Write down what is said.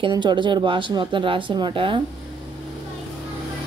కింద చూడొచ్చు, ఇక్కడ భాష మొత్తం రాశారన్నమాట.